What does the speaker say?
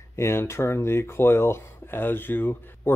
and turn the coil as you work.